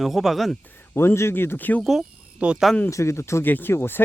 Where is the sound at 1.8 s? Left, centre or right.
Centre.